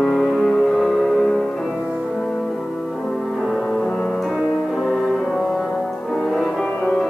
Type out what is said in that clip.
(no speech)